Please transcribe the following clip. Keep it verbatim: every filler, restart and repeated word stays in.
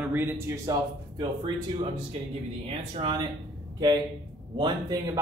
Read it to yourself, feel free to. I'm just gonna give you the answer on it, okay? One thing about